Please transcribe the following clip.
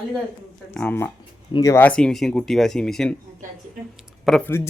ஆமாம், இங்கே washing machine, குட்டி வாஷிங் மிஷின். அப்புறம் ஃப்ரிட்ஜ்.